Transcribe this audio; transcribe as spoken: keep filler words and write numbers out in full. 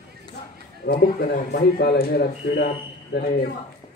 Rambukkana Mahipala Herath ක්‍රීඩාංගණයේ.